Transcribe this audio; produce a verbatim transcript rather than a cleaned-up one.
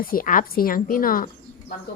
สิอับสิหยังติเนาะ มันก็